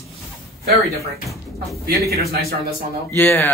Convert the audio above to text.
Very different. The indicator's nicer on this one, though. Yeah.